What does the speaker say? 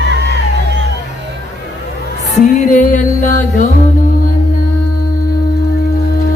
ಸೀರೆ ಅಲ್ಲ, ಗೌನು ಅಲ್ಲ.